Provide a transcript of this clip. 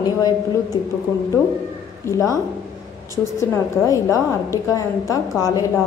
అన్ని వైపులు తిప్పుకుంటూ ఇలా చూస్తున్నారు కదా, ఇలా అరటికాయ అంతా కాలేలా.